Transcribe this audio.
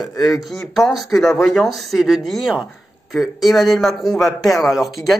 Qui pense que la voyance, c'est de dire que Emmanuel Macron va perdre alors qu'il gagne.